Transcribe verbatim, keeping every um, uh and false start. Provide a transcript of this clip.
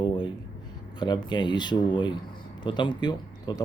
હોય, ખરાબ ક્યાંય ઇસ્યુ હોય તો તમે કહો તો.